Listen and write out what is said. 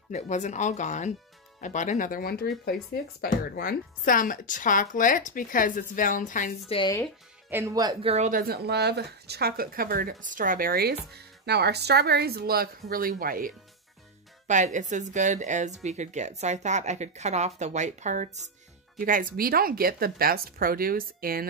And it wasn't all gone. I bought another one to replace the expired one. Some chocolate because it's Valentine's Day. And what girl doesn't love chocolate covered strawberries? Now our strawberries look really white, but it's as good as we could get. So I thought I could cut off the white parts. You guys, we don't get the best produce in